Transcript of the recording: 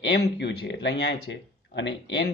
એમ ક્યુ છે એટલે અહીંયા છે અને એન.